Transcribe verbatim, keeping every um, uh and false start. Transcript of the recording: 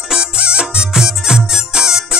(no speech)